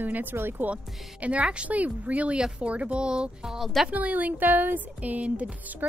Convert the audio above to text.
It's really cool. And they're actually really affordable. I'll definitely link those in the description.